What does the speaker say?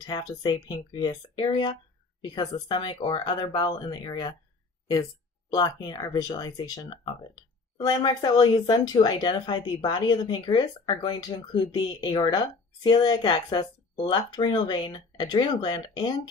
To have to say pancreas area because the stomach or other bowel in the area is blocking our visualization of it. The landmarks that we'll use then to identify the body of the pancreas are going to include the aorta, celiac axis, left renal vein, adrenal gland, and